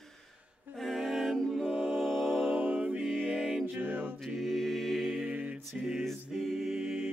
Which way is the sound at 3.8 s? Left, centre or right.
Right.